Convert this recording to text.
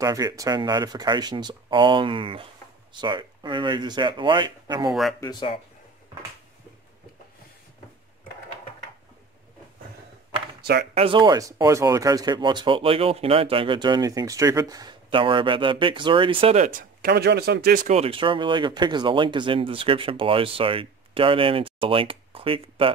Don't forget to turn notifications on. So, let me move this out the way and we'll wrap this up. So, as always, always follow the codes, keep Locksport legal. You know, don't go do anything stupid. Don't worry about that bit because I already said it. Come and join us on Discord, Extraordinary League of Pickers. The link is in the description below. So, go down into the link, click that.